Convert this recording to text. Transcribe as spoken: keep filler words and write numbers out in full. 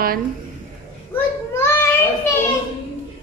Good morning!